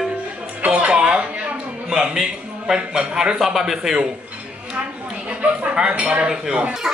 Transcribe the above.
ตัวซอสเหมือนมีเป็นเหมือนทาด้วยซอสบาร์บีคิว ใช่ซอสบาร์บีคิว